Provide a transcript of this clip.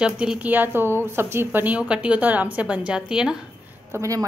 जब दिल किया तो सब्जी बनी हो कटी हो तो आराम से बन जाती है ना। तो मैंने।